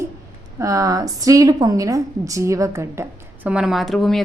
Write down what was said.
స్త్రీలు పొంగిన జీవగడ్డ. సో మన మాతృభూమి.